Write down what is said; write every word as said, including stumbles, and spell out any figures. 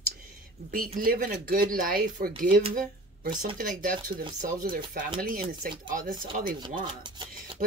Be living a good life or give or something like that to themselves or their family. And it's like, oh, that's all they want. But